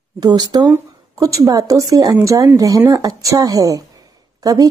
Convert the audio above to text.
दोस्तों, कुछ बातों से अनजान रहना अच्छा है। कभी।